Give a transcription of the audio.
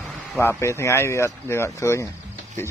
បាទពេលថ្ងៃវាយើងអត់ឃើញ។